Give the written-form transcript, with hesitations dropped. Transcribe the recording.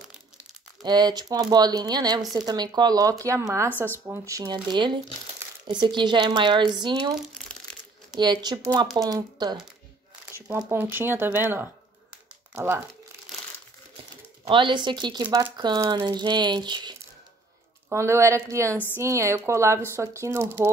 É tipo uma bolinha, né? Você também coloca e amassa as pontinhas dele. Esse aqui já é maiorzinho. E é tipo uma ponta. Tipo uma pontinha, tá vendo, ó? Olha lá. Olha esse aqui que bacana, gente. Quando eu era criancinha, eu colava isso aqui no rosto.